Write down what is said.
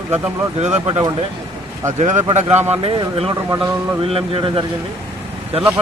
గతంలో జగదేవ్పేట ఉండే ఆ జగదేవ్పేట గ్రామాన్ని వెల్గటూరు మండలంలో విలీనం చేయడం జరిగింది.